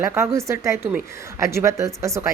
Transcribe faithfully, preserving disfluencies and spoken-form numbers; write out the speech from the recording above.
का घसरताय तुम्ही? अजिबातच असं काही.